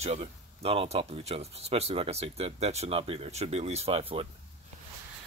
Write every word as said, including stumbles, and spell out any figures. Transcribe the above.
Each other, not on top of each other. Especially, like I say, that, that should not be there. It should be at least five foot.